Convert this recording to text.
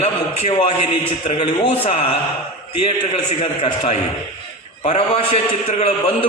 ಮುಖ್ಯವಾಹಿನಿ ಚಿತ್ರಗಳಿಗೂ ಸಹ ಥಿಯೇಟ್ರ್ಗಳು ಸಿಗೋದು ಕಷ್ಟ ಆಗಿದೆ. ಪರಭಾಷೆ ಚಿತ್ರಗಳು ಬಂದು.